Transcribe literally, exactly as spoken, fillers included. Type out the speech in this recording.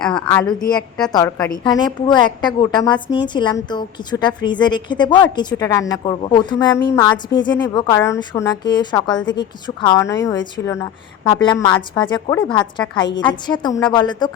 আলু দিয়ে একটা তরকারি। এখানে পুরো একটা গোটা মাছ নিয়েছিলাম, তো কিছুটা ফ্রিজে রেখে দেবো আর কিছুটা রান্না করব। প্রথমে আমি মাছ ভেজে নেব, কারণ সোনাকে সকাল থেকে কিছু খাওয়ানোই হয়েছিল না। ভাবলাম মাছ ভাজা করে ভাতটা খাইয়ে দিই। আচ্ছা তোমরা বলো তো।